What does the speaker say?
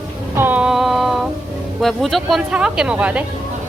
뭐야, 무조건 차갑게 먹어야 돼?